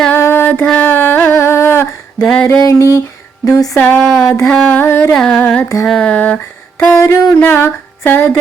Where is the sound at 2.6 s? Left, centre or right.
Left.